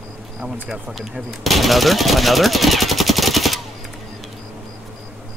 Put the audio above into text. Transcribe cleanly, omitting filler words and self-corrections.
That one's got fucking heavy. Another. Another.